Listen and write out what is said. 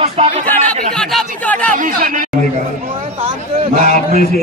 मैं आप में से।